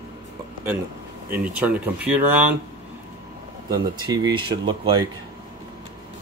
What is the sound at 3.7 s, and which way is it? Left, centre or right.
Speech, centre.